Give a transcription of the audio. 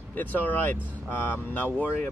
It's all right. Not worry.